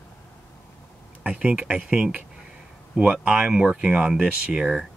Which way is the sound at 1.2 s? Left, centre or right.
Right.